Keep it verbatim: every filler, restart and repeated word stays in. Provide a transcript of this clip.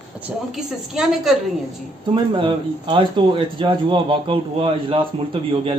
अच्छा। उनकी सिसकियां निकल रही हैं जी। तो मैम, आज तो एहतजाज हुआ, वॉकआउट हुआ, इजलास मुलतवी हो गया।